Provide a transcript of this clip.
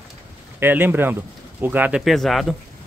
Lembrando, o gado é pesado.